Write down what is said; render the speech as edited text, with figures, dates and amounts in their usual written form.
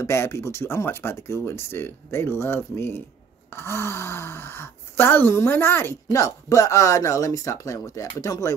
The bad people too. I'm watched by the good ones too. They love me. Illuminati. No, but no, let me stop playing with that. But don't play.